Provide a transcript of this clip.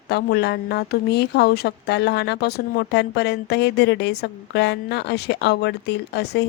मुलांना, तुम्हीही खाऊ शकता. लहानापासून मोठ्यांपर्यंत हे धिरडे सगळ्यांना असे आवडतील असे.